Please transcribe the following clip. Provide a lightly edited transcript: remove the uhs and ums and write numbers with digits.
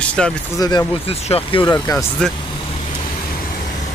Ishlar bitkazadigan bo'lsangiz, shu yoqqa kelaverar ekansizda.